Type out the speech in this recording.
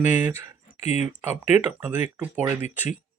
কি আপডেট আপনাদের একটু পরে দিচ্ছি।